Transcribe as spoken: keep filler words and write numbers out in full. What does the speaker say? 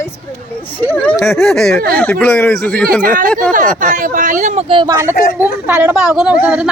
ഇപ്പോഴും അങ്ങനെ വിശ്വസിക്കുന്നുണ്ട്. വാല് നമുക്ക് വാലിന്റെ തുമ്പും തലയുടെ ഭാഗവും നമുക്ക്.